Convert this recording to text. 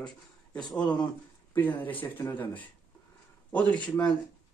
Heç o da onun bir dənə reseptini ödəmir. Odur ki, mən